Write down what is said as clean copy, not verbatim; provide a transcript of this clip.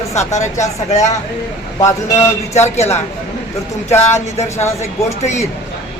साताऱ्याच्या सगळ्या बाजूनं विचार केला तर तुमच्या निदर्शनास एक गोष्ट येईल.